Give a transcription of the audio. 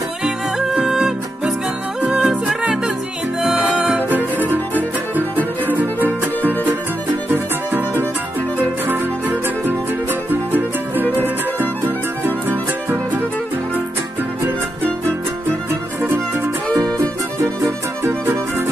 Oscuridad, buscando su ratoncito.